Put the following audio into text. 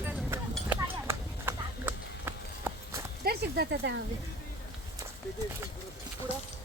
दर्शक जातात.